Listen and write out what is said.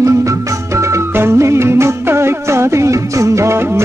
കണ്ണിൽ മുത്തായി കാതിൽ ചിന്തായി.